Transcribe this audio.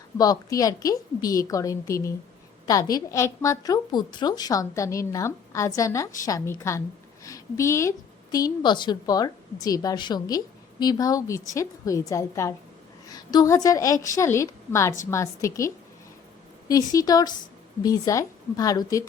বখতিয়ারকে বিয়ে করেন তিনি। তাদের একমাত্র পুত্র সন্তানের নাম আজানা স্বামী খান। বিয়ের 3 বছর পর জেবার সঙ্গে বিবাহ বিচ্ছেদ হয়ে যায় তার। 2001 সালের মার্চ মাস থেকে ভিজিটর্স ভিসায় ভারতে।